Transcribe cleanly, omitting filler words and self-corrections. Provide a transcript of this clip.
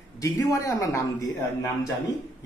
Degree ওয়ানে আমরা নাম জানি।